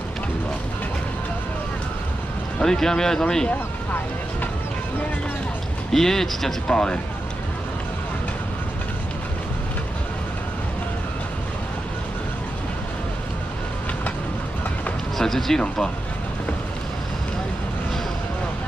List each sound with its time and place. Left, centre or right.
2.6 s speech: centre
5.9 s speech: centre
6.7 s speech: left
15.1 s speech: centre